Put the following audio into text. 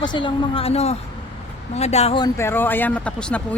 Pa silang mga ano, mga dahon, pero ayan, matapos na po.